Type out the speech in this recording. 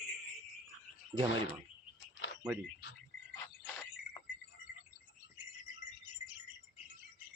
घ्या, मधी मधी.